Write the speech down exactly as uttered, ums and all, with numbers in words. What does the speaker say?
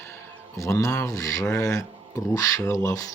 Вона вже рушила в.